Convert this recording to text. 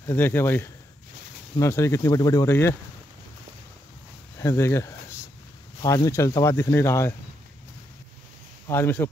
ये देखिए भाई नर्सरी कितनी बड़ी बड़ी हो रही है। ये देखिए आदमी चलता हुआ दिख नहीं रहा है, आदमी से।